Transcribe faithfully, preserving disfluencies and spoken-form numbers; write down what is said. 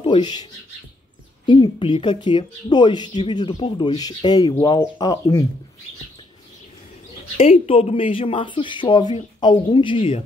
dois. Implica que dois dividido por dois é igual a um. Em todo mês de março chove algum dia.